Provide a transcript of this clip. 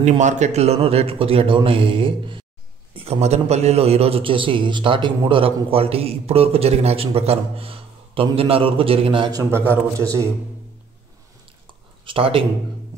అన్ని మార్కెట్లలోనూ రేట్లు కొద్దిగా డౌన్ అయ్యాయి. ఇక మదనపల్లిలో ఈరోజు వచ్చేసి స్టార్టింగ్ మూడో రకం క్వాలిటీ ఇప్పటి వరకు జరిగిన యాక్షన్ ప్రకారం 9:30 వరకు జరిగిన యాక్షన్ ప్రకారం వచ్చేసి స్టార్టింగ్.